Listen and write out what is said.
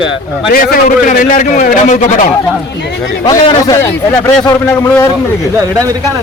பிரதேச உறுப்பினர் எல்லாருக்கும் இடம் ஒதுக்கப்படும். ஓகே தானே சார்? எல்லா பிரதேச உறுப்பினர்கள் முழுவதற்கும் இருக்கு. இடம் இருக்கான.